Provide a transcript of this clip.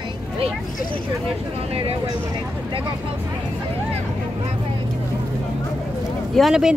You put your initials on there. That way when they're gonna post it on the You wanna be in